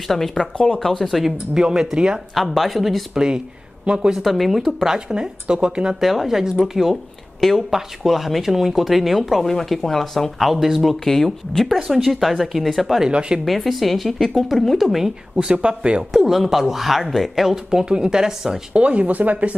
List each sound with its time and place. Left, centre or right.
0.1 s speech: centre
1.5 s speech: centre
2.3 s speech: centre
3.8 s speech: centre
4.2 s speech: centre
5.1 s speech: centre
5.9 s speech: centre
7.3 s a woman's voice: centre
7.7 s speech: centre
10.5 s speech: centre
15.3 s speech: right
16.1 s speech: centre
17.6 s speech: right
18.7 s speech: right